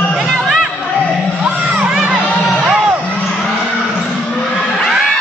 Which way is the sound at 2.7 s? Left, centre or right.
Centre.